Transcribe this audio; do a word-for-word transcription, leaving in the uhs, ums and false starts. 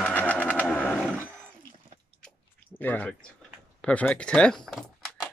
Yeah. Perfect. Perfect, huh?